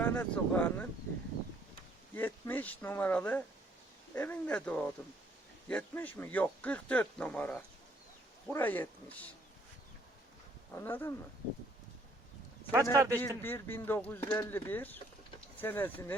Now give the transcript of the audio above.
Sokağı'nın 70 numaralı evinde doğdum. 70 mi? Yok, 44 numara. Bura 70. Anladın mı? Kaç kardeştin? 1-1-1951 senesini.